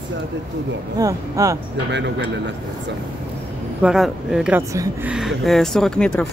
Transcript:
Più o meno quella è l'altezza. Grazie. 40 метров.